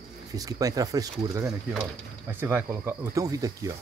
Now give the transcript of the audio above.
Fiz aqui pra entrar frescura, tá vendo aqui, ó? Mas você vai colocar, eu tenho um vidro aqui, ó.